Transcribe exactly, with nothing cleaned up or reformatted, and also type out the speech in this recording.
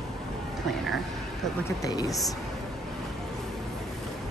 planner. But look at these.